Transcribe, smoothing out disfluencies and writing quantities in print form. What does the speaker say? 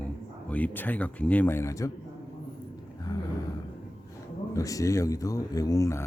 잎 차이가 굉장히 많이 나죠. 역시 여기도 외국란.